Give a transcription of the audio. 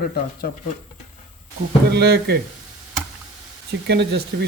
കേട്ടോ. ചപ്പ് കുക്കറിലേക്ക് ചിക്കന്റെ ജസ്റ്റ് പീസ്.